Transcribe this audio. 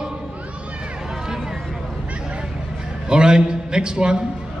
All right, next one.